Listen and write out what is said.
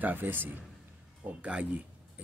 Tá a fẹ́ ṣe ọ̀gá ayé.